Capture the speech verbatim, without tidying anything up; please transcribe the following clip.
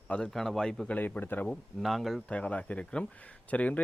அதற்கான வாய்ப்புகளை ஏற்படுத்தவும் நாங்கள் தயாராக இருக்கிறோம். சரி, இன்றைய.